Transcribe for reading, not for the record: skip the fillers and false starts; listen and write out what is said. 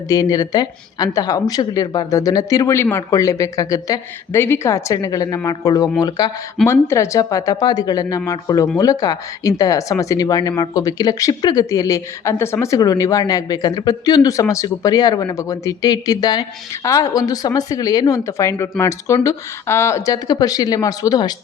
ಏನಿರುತ್ತೆ ಅಂತಹ ಅಂಶಗಳಿರಬಾರ್ದು, ಅದನ್ನು ತಿರುವಳಿ ಮಾಡಿಕೊಳ್ಳೇಬೇಕಾಗತ್ತೆ. ದೈವಿಕ ಆಚರಣೆಗಳನ್ನು ಮಾಡಿಕೊಳ್ಳುವ ಮೂಲಕ, ಮಂತ್ರ ಜಪ ತಪಾದಿಗಳನ್ನು ಮಾಡಿಕೊಳ್ಳುವ ಮೂಲಕ ಇಂತಹ ಸಮಸ್ಯೆ ನಿವಾರಣೆ ಮಾಡ್ಕೋಬೇಕಿಲ್ಲ. ಕ್ಷಿಪ್ರಗತಿಯಲ್ಲಿ ಅಂಥ ಸಮಸ್ಯೆಗಳು ನಿವಾರಣೆ ಆಗಬೇಕಂದ್ರೆ ಪ್ರತಿಯೊಂದು ಸಮಸ್ಯೆಗೂ ಪರಿಹಾರವನ್ನು ಭಗವಂತ ಇಟ್ಟೇ ಇಟ್ಟಿದ್ದಾನೆ. ಆ ಒಂದು ಸಮಸ್ಯೆಗಳು ಏನು ಅಂತ ಫೈಂಡ್ ಔಟ್ ಮಾಡಿಸ್ಕೊಂಡು ಆ ಜಾತಕ ಪರಿಶೀಲನೆ ಮಾಡಿಸ್ಬೋದು.